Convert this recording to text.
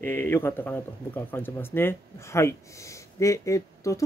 良かったかなと僕は感じますね。はい。で、特